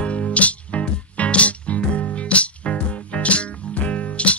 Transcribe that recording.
(no speech)